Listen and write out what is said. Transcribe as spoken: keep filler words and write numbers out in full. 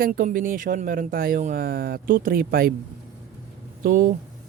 Second combination, meron tayong uh, two three five, two.